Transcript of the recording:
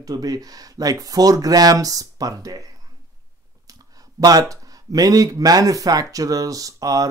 To be like 4 grams per day. But many manufacturers are